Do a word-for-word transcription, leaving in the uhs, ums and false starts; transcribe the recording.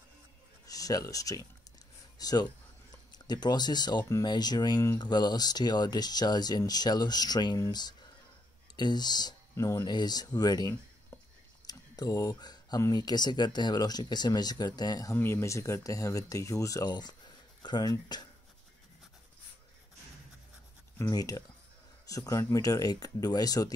Shallow stream. So the process of measuring velocity or discharge in shallow streams is known as wading. तो हम ये कैसे करते हैं, velocity कैसे मेजर करते हैं? हम ये मेजर करते हैं with the use of current meter. So current meter एक डिवाइस होती।